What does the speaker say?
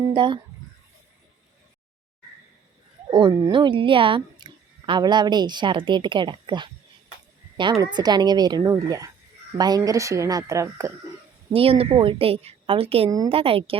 എന്താ? ഒന്നുമില്ല, അവളവിടെ ഛർദിയായിട്ട് കിടക്കുക. ഞാൻ വിളിച്ചിട്ടാണെങ്കിൽ വരണുമില്ല. ഭയങ്കര ക്ഷീണം അത്ര അവൾക്ക്. നീ ഒന്ന് പോയിട്ടേ അവൾക്ക് എന്താ കഴിക്കാൻ.